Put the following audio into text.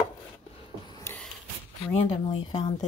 Randomly found